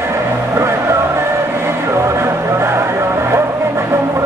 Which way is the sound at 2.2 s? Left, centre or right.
Right.